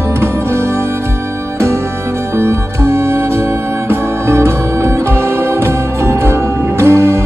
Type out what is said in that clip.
(no speech)